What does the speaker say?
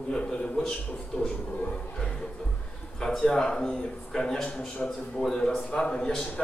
Переводчиков тоже было как бы, хотя они в конечном счете более расслаблены. Я считаю,